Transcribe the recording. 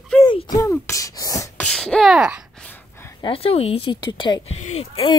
Yeah. That's so easy to take.